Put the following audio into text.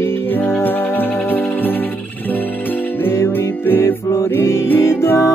Meu ipê florido.